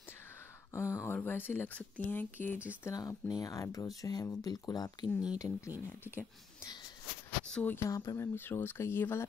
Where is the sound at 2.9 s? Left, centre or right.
Left.